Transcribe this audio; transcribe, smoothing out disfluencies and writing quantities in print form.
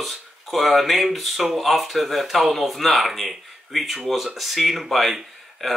Named so after the town of Narni, which was seen by